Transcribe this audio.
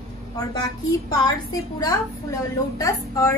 और बाकी पार्ट से पूरा लोटस और।